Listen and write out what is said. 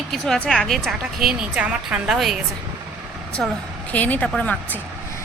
কিছু আছে, আগে চাটা খেয়ে নিই, চা আমার ঠান্ডা হয়ে গেছে। চলো খেয়ে নিই, তারপরে মাখছি।